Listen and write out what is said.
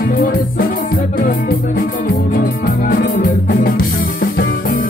Por eso no se preocupen, todo lo paga Roberto.